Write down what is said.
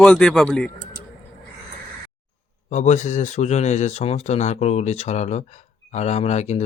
बोलती है पब्लिक। অবশেষে সুজন এসে সমস্ত নারকোলগুলি ছড়ালো, আর আমরা কিন্তু।